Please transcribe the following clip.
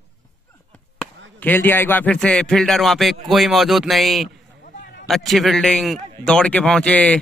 खेल दिया एक बार फिर से, फील्डर वहां पे कोई मौजूद नहीं, अच्छी फील्डिंग, दौड़ के पहुंचे।